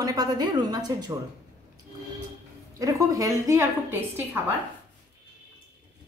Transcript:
ধনে পাতা দিয়ে রুই মাছের ঝোল। এটা খুব হেলদি আর খুব টেস্টি খাবার।